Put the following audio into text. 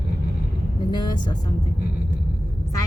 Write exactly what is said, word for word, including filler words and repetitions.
The nurse or something. Mm, mm, mm.